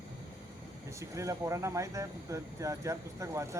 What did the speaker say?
हे शिकलेल्या पोरांना माहीत आहे, चार पुस्तक वाचा.